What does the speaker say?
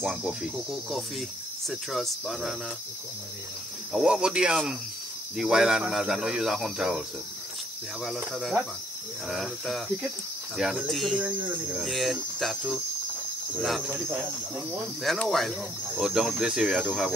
And coffee. Cocoa, coffee, citrus, banana. And what about the wild animals? I know you're a hunter also. We have a lot of that, man. We have a lot of agouti, deer, tattoo, lamb. They are no wild hog. Oh, down this area don't have.